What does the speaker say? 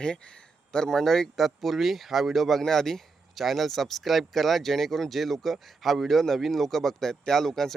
आहे. तर मंडळी, तत्पूर्वी हा व्हिडिओ बघण्याआधी चॅनल सबस्क्राईब करा, जेणेकरून जे लोक हा व्हिडिओ नवीन लोक बघतायत त्या लोकांसाठी.